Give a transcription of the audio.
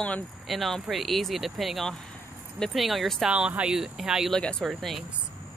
And pretty easy depending on your style and how you look at sort of things.